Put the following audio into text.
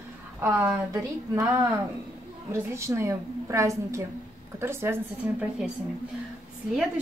Дарить на различные праздники, которые связаны с этими профессиями.